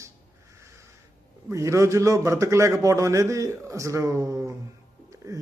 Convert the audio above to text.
ఈ రోజుల్లో బ్రతకలేకపోవడం అనేది అసలు.